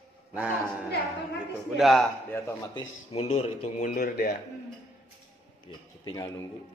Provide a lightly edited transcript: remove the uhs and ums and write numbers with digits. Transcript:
Nah, gitu. Udah, dia otomatis mundur, itu mundur dia. Gitu, tinggal nunggu.